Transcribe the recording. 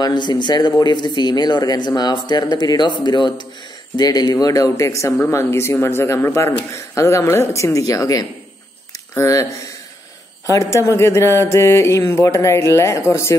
Once inside the body of the female organism after the period of growth they delivered out. Example monkeys, humans ഒക്കെ നമ്മൾ പറഞ്ഞു. അതൊക്കെ നമ്മൾ ചിന്തിക്കുക. Okay, അടുത്ത നമുക്ക് ഇതിനകത്ത് ഇമ്പോർട്ടന്റ് ആയിട്ടുള്ള കുറച്ച്